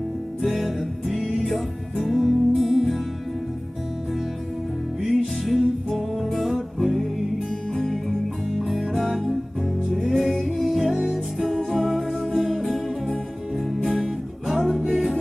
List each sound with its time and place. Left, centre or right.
0.4 s music: centre
5.2 s music: centre